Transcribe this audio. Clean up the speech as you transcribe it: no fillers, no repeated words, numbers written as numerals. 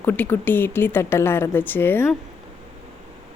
குட்டி குட்டி இட்லி தட்டெல்லாம் இருந்துச்சு.